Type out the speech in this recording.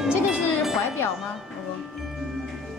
这个是怀表吗，老公？